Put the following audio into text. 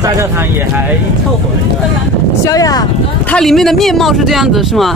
大教堂也还凑合。小雅，它里面的面貌是这样子是吗？